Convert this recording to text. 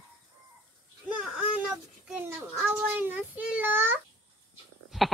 Naanap kinang away na sila.